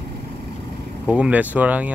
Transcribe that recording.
고급 레스토랑이.